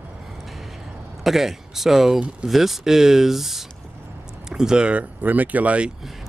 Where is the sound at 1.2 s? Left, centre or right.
Centre; by 5.9 s right.